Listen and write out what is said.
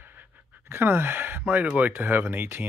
Kind of might have liked to have an 18